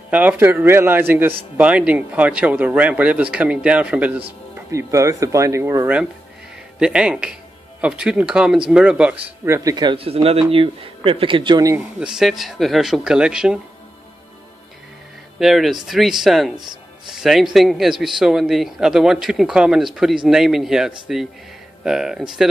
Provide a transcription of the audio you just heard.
Now, after realizing this binding part here, or the ramp, whatever's coming down from it is probably both a binding or a ramp, the Ankh of Tutankhamun's mirror box replica, which is another new replica joining the set, the Herschel collection. There it is, three suns. Same thing as we saw in the other one. Tutankhamun has put his name in here. It's the instead